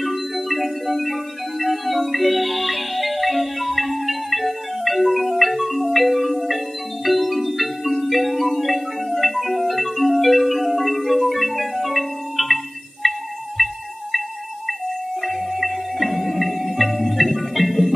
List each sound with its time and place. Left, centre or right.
0.0 s music: centre
7.1 s marimba: centre
13.0 s music: centre
15.2 s music: centre